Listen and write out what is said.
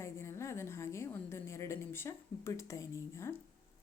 ಇದ್ದೀನಲ್ಲ, ಅದನ್ನು ಹಾಗೆ ಒಂದು 2 ನಿಮಿಷ ಬಿಡ್ತಾಯಿನಿ ಈಗ.